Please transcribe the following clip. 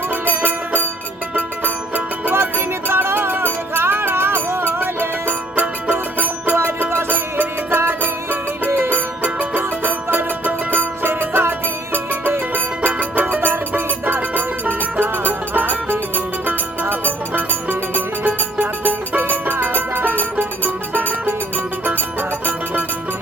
পশ্চিম তরফ খাড়া হলে তুতু কর কশির দিলে, তুতু কর সিরজা দিলে, উদার দিদার কইতা হাতে আপনি চিনা যায়।